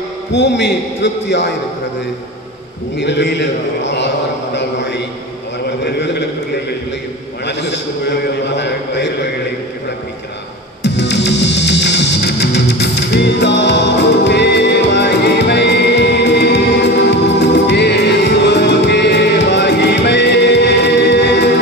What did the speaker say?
பூமி திருப்தியாயிருக்கிறது. பூமியிலிருந்து ஆகாரம் உண்டாகும்படி அவர் மிருகங்களுக்குள்ளேயும் மனுஷருக்கு உபயோகமான பயிர் வகைகளையும் பிறப்பிக்கிறார். பிதாவுக்கே மகிமை, இயேசுவுக்கே மகிமை.